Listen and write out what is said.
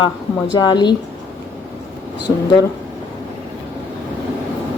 मजा आली. सुंदर.